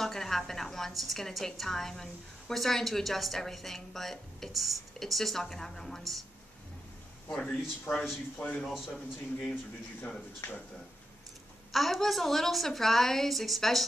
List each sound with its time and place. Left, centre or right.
0.0 s a woman's voice: centre
7.3 s a man's voice: centre
10.4 s speech: left
11.7 s a woman's voice: centre